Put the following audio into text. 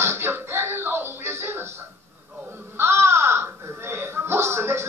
If Eddie Long is innocent, what's the next